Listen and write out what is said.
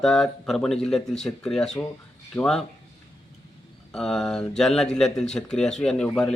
आता परभणी जिल्ह्यातील शेतकरी असो किंवा जालना जिल्ह्यातील शेतकरी असो, यांनी उभारले.